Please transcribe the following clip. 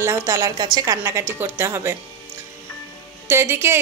আল্লাহ তাআলার কাছে কান্নাকাটি করতে হবে। তো এদিকে।